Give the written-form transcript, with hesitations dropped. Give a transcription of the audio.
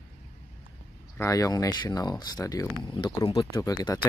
Rayong National Stadium. Untuk rumput coba kita cek.